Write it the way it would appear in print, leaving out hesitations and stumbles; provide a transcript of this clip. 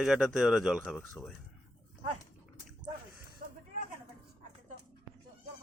জায়গাটাতে ওরা জল খাবে সবাই।